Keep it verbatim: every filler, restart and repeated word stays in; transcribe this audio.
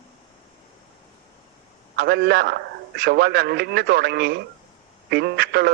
അതല്ല, ശവ്വാൽ രണ്ടിന് തുടങ്ങി പിന്നെ ഇഷ്ടമുള്ള.